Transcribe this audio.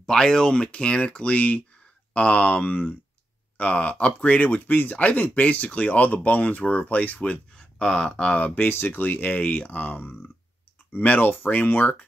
Biomechanically upgraded, which means I think basically all the bones were replaced with basically a metal framework.